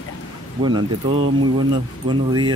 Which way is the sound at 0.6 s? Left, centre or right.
Centre.